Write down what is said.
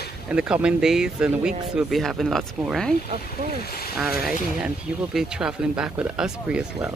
In the coming days and weeks, we'll be having lots more, right? Of course. Alrighty, and you will be traveling back with us, Bree, as well.